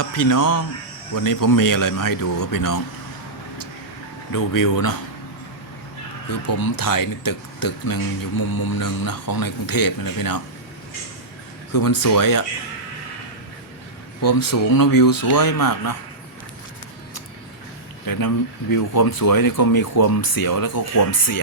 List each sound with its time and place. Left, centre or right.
0.0 s speech: left
4.3 s speech: left
6.2 s speech: left
11.7 s speech: left
14.2 s speech: left
18.0 s speech: left